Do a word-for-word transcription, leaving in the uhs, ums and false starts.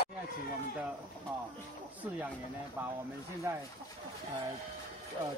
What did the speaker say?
现在请我们的啊饲养员呢，把我们现在呃呃。